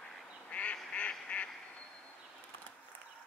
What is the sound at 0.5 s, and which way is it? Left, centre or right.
Duck, left.